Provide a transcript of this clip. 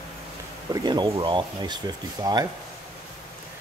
But again, overall, nice 55.